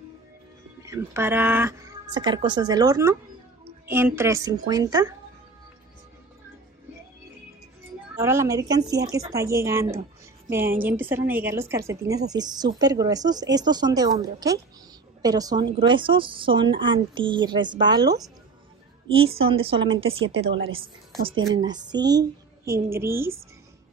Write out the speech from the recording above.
Para sacar cosas del horno en $3.50. Ahora la mercancía que está llegando. Vean, ya empezaron a llegar los calcetines así súper gruesos. Estos son de hombre, ¿ok? Pero son gruesos, son antirresbalos y son de solamente $7. Los tienen así, en gris.